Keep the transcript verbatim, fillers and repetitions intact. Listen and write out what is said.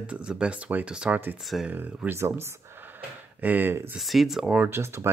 The best way to start it's uh, rhizomes, uh, the seeds, or just to buy.